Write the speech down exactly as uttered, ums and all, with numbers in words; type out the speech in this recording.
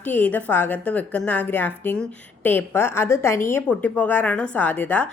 ചെയ്ത ഭാഗത്ത് വെക്കുന്ന ആ ഗ്രാഫ്റ്റിംഗ് ടേപ്പ് അത് തനിയെ പൊട്ടിപ്പോകാറാണ് സാധ്യത.